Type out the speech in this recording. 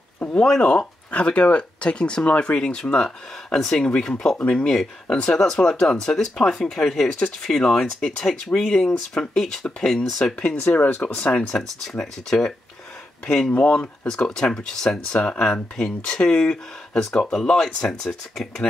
Why not have a go at taking some live readings from that and seeing if we can plot them in Myu? And so that's what I've done. So this Python code here is just a few lines. It takes readings from each of the pins. So pin 0 has got the sound sensor connected to it. Pin 1 has got the temperature sensor, and pin 2 has got the light sensor connected.